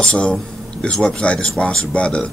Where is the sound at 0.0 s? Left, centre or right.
Centre.